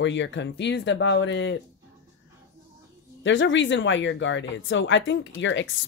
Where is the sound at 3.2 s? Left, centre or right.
Left.